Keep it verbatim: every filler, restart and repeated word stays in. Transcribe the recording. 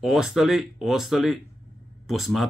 Ostali, ostali posmatraju.